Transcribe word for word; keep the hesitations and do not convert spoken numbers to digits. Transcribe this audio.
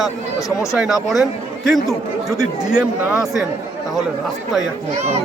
সমস্যায় না পড়েন। কিন্তু যদি ডিএম না আসেন, তাহলে রাস্তায় একমত।